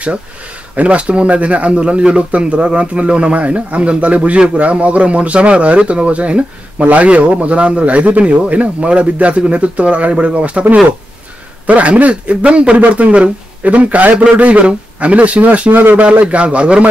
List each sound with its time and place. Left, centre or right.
0.7 s speech: right
15.7 s speech: right
16.0 s speech: right